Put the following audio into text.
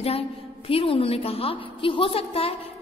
जाएं। फिर उन्होंने कहा कि हो सकता है।